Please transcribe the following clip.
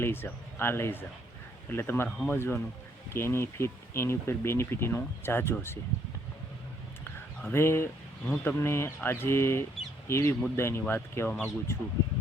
લઈ જાઓ, આ લઈ જાઓ. એટલે તમારે સમજવાનું કે એની ઉપર બેનિફિટ એનો ઝાઝો છે. હવે હું તમને આજે એવી મુદ્દાની વાત કહેવા માગું છું.